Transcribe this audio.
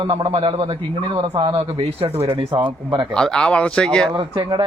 നമ്മുടെ മലയാളം പറഞ്ഞ കിങ്ങിണി എന്ന് പറഞ്ഞ സാധനമൊക്കെ വേസ്റ്റ് ആയിട്ട് വരികയാണ് ഈ കുമ്പനൊക്കെ. ആ വളർച്ചയ്ക്ക്. വളർച്ചയും കൂടെ.